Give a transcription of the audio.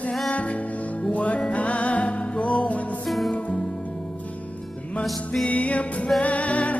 What I'm going through. There must be a plan.